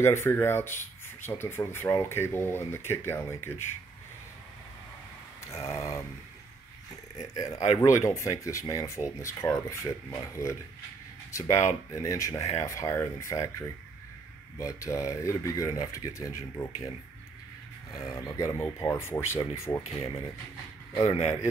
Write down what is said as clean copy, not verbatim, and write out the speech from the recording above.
We got to figure out something for the throttle cable and the kickdown linkage. And I really don't think this manifold and this carb will fit in my hood. It's about an inch and a half higher than factory, but it'll be good enough to get the engine broke in. I've got a Mopar 474 cam in it. Other than that,